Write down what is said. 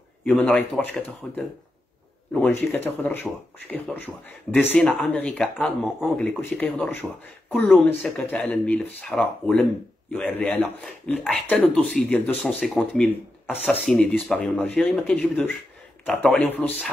Human Rights Watch كتاخذ، l'ONG كتاخذ الرشوة، كلشي كياخذ الرشوة. Des Sénats américains، allemands، anglais، كلشي كياخذ الرشوة. كل من سكت على الملف الصحراء ولم يعري على حتى le dossier ديال 250 mille assassinés disparus en Algérie ما كيتجبدوش، تعطاو عليهم فلوس الصحراء.